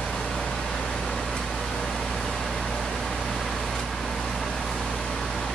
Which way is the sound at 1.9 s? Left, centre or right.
Centre.